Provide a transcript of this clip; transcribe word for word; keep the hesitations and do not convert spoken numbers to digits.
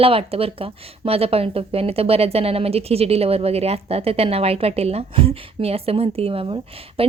वाटतं बरं का, माझा point of view. आणि तर बऱ्याच जणांना म्हणजे खिचडी लवर वगैरे असतात, तर त्यांना वाईट वाटेल ना मी असं म्हणते त्यामुळं पण.